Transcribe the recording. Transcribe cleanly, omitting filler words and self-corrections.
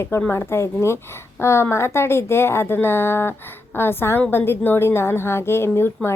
Record ಮಾಡ್ತಾಯಿದ್ದೀನಿ. ಮಾತಾಡಿದ್ದೆ, ಅದನ್ನು song ಬಂದಿದ್ದು ನೋಡಿ ನಾನು ಹಾಗೆ ಮ್ಯೂಟ್ ಮಾಡಿ.